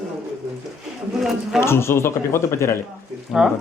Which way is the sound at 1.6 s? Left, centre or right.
Left.